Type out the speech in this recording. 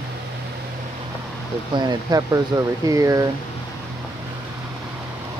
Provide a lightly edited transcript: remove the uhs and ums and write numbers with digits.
They planted peppers over here.